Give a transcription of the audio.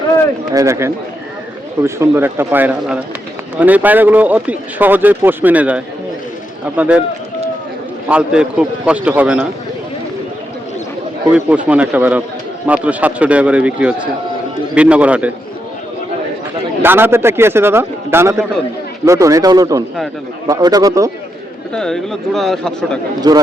এই দেখেন খুবই সুন্দর একটা পায়রা দাদা, মানে এই পায়রাগুলো অতি সহজেই পোষ মেনে যায়, আপনাদের পালতে খুব কষ্ট হবে না, খুবই পোষ মানে একটা পায়রা। মাত্র 700 টাকা করে বিক্রি হচ্ছে বীরনগর হাটে। ডানাতেরটা কি আছে দাদা? ডানাতে লোটন, এটাও লোটন। হ্যাঁ, এটা বা ওটা কত? এটা এগুলো জোড়া 700 টাকা। জোড়া।